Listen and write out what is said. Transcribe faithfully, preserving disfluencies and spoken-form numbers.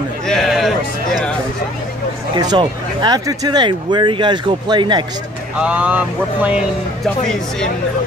Yeah, yeah. Okay, so after today, where do you guys go play next? Um, we're playing Duffy's in.